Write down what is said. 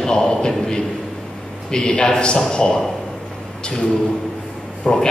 Or Open Dream, we have support to program.